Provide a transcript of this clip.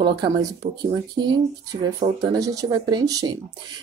Colocar mais um pouquinho aqui, que tiver faltando, a gente vai preenchendo.